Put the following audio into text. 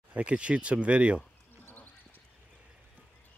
I could shoot some video.